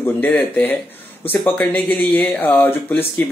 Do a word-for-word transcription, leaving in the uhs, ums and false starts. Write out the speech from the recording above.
गुंडे रहते हैं उसे पकड़ने के लिए जो पुलिस की।